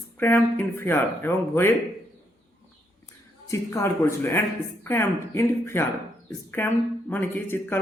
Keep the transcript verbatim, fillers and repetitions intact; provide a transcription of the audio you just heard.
Screamed in fear, এবং ভয়ে চিৎকার করেছিল। And screamed in fear, screamed মানে কি? চিৎকার।